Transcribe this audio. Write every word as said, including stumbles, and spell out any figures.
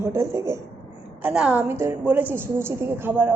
Hotel থেকে? না, আমি তো বলেছি সুরুচি থেকে খাবার।